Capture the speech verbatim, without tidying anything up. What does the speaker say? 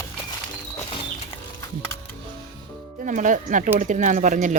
ഇത് നമ്മൾ നട്ടു കൊടുത്തിരുന്നതെന്ന് പറഞ്ഞല്ലോ.